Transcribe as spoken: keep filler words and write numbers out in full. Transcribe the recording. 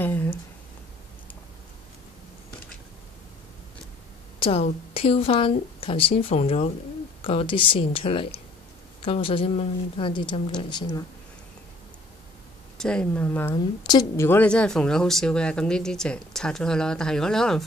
呃、就挑翻頭先縫咗嗰啲線出嚟。咁我首先掹翻啲針出嚟先啦。即係慢慢，即係如果你真係縫咗好少嘅，咁呢啲就拆咗佢啦。但係如果你可能